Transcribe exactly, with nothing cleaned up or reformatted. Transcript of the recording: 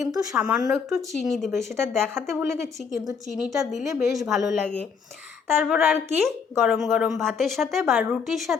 কিন্তু সামান্য একটু চিনি দেবে, সেটা দেখাতে ভুলে গেছি, কিন্তু চিনিটা দিলে বেশ ভালো লাগে। তারপর আর কি গরম গরম ভাতের সাথে বা রুটির সাথে।